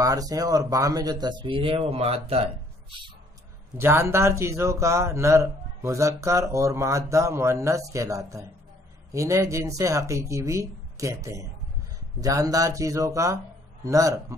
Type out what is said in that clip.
से है और बा में जो तस्वीर है वो मादा है। जानदार चीज़ों का नर मुज़क्कर और मादा मुअन्नस कहलाता है। इन्हें जिनसे हकीकी भी कहते हैं। जानदार चीज़ों का नर।